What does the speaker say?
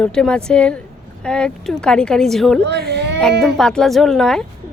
লোটে মাছের একটু কারি কারি ঝোল, একদম পাতলা ঝোল নয়।